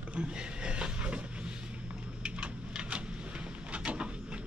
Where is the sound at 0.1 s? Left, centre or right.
Right.